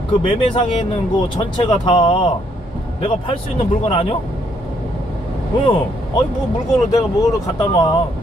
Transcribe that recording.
그 매매상에 있는 거 전체가 다 내가 팔 수 있는 물건 아니야? 아니 뭐 물건을 내가 뭐를 갖다 놔.